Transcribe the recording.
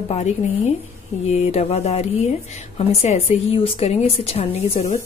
बारीक नहीं है, ये रवादार ही है। हम इसे ऐसे ही यूज़ करेंगे, इसे छानने की ज़रूरत।